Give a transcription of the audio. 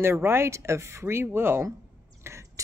The right of free will.